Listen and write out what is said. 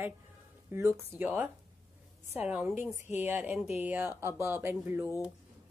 Looks your surroundings here and there, above and below.